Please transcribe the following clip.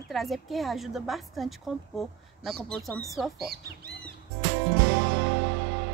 Trazer, porque ajuda bastante a compor na composição de sua foto.